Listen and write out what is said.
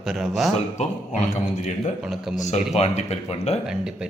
റവ, സ്വല്പം ഉണക്കമുന്തിരിയുണ്ട്, ഉണക്കമുന്തിരി, സ്വല്പം അണ്ടിപ്പരിപ്പുണ്ട്. അണ്ടിപ്പരിപ്പ്.